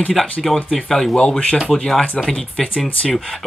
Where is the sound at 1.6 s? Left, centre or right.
Left.